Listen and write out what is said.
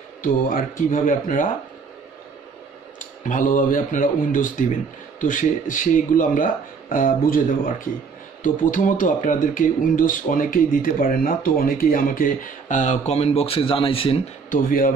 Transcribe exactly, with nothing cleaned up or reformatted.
তো আর কিভাবে আপনারা ভালোভাবে আপনারা উইন্ডোজ দিবেন, তো সে সেইগুলো আমরা বুঝে দেবো আর কি। তো প্রথমত আপনাদেরকে উইন্ডোজ অনেকেই দিতে পারেন না, তো অনেকেই আমাকে কমেন্ট বক্সে জানাইছেন, তো।